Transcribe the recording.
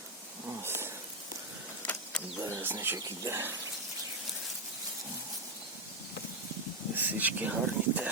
Ось. Березничок іде. Лисички гарні теж.